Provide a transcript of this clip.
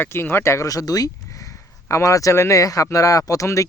King hot 1102। আমার চ্যানেলে আপনারা প্রথম দিক।